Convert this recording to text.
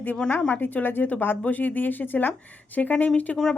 দিব না, মাটির চুলা যেহেতু ভাত বসিয়ে দিয়ে এসেছিলাম, সেখানেই মিষ্টি কুমড়া।